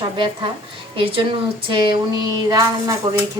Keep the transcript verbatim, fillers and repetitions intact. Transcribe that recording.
ব্যথা, এর জন্য হচ্ছে উনি রান্না করে রেখে।